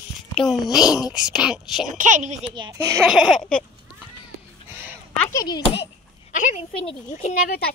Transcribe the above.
Domain expansion. You can't use it yet. I can use it. I have infinity. You can never touch.